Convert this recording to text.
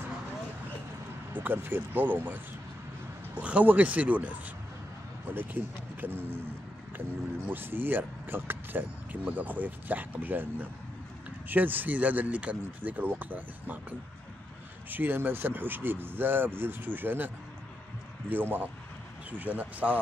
وكان فيه الظلمات، واخا هو غير سيلونات، ولكن كان المسير كان قتال كما قال خويا فتاح حطب جهنم. شي هاد السيد هذا اللي كان في ذيك الوقت رئيس معقل، شي ما سمحوش ليه بزاف ديال السجناء اللي هما سجناء.